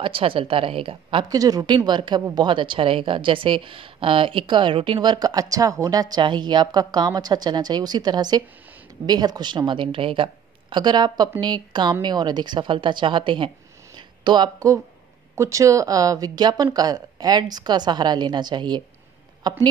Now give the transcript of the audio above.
अच्छा चलता रहेगा। आपके जो रूटीन वर्क है वो बहुत अच्छा रहेगा। जैसे एक रूटीन वर्क अच्छा होना चाहिए, आपका काम अच्छा चलना चाहिए, उसी तरह से बेहद खुशनुमा दिन रहेगा। अगर आप अपने काम में और अधिक सफलता चाहते हैं तो आपको कुछ विज्ञापन का, एड्स का सहारा लेना चाहिए। अपनी।